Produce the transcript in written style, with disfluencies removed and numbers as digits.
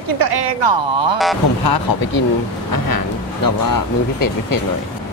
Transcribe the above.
กินตัวเองเหรอ ผมพาเขาไปกินอาหารแบบว่ามื้อพิเศษพิเศษหน่อย